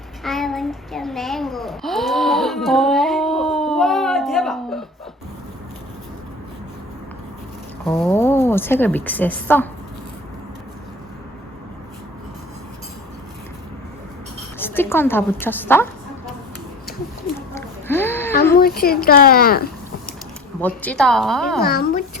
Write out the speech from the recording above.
I want the mango. 와, 대박. 오, 색을 mix했어? 스티커는 다 붙였어? 안 붙이더라. 멋지다. 이거 안 붙여.